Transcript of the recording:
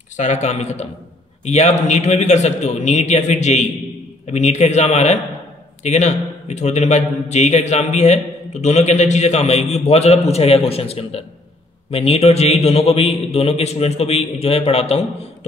सारा काम ही खत्म। या आप नीट में भी कर सकते हो, नीट या फिर जेई। अभी नीट का एग्जाम आ रहा है, ठीक है ना, अभी थोड़े दिन बाद जेई का एग्जाम भी है, तो दोनों के अंदर चीज़ें काम आएगी, क्योंकि बहुत ज़्यादा पूछा गया क्वेश्चंस के अंदर। मैं नीट और जेई दोनों को भी, दोनों के स्टूडेंट्स को भी जो है पढ़ाता हूँ। तो।